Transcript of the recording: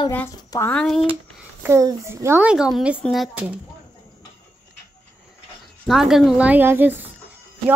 That's fine, cause y'all ain't gonna miss nothing. Not gonna lie, y'all.